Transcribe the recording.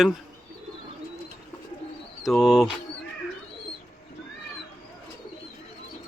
তো।